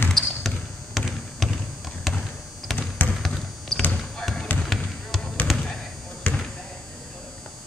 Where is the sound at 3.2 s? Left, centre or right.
Centre.